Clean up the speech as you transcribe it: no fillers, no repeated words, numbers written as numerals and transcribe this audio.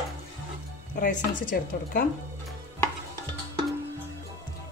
റൈസൻസ് ചേർത്ത് കൊടുക്കാം.